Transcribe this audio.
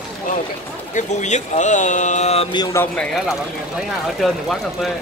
Cái vui nhất ở Myeongdong này á là mọi người thấy ha, ở trên thì quán cà phê.